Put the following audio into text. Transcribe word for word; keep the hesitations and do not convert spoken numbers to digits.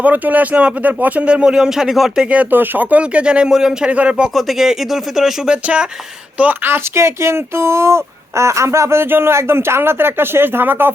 আবারও চলে আসলাম আপনাদের পছন্দের মরিয়ম শাড়ি ঘর থেকে। তো সকলকে জানাই মরিয়ম শাড়ি ঘরের পক্ষ থেকে ঈদ উল ফিতরের শুভেচ্ছা। তো আজকে কিন্তু আহ, আমরা আপনাদের জন্য একদম চান্দাতের একটা শেষ ধামাকা।